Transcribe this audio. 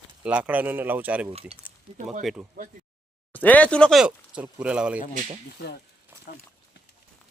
लाकडा आणून लावू चारे भोवती, मग पेटू. ए, तू नको येऊ. चल, पुऱ्या लावायला घेतलं होतं.